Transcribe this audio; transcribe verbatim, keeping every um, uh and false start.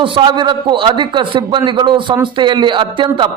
ಸಾವಿರಕ್ಕೂ ಅಧಿಕ ಸಿಬ್ಬಂದಿಗಳು ಸಂಸ್ಥೆಯಲ್ಲಿ ಅತ್ಯಂತ.